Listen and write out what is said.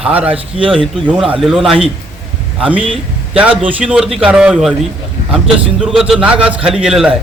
हा राजकीय हेतू घेऊन आलेलो नाही. आम्ही त्या दोषींवरती कारवाई व्हावी. आमच्या सिंधुदुर्गाचं नाक आज खाली गेलेलं आहे.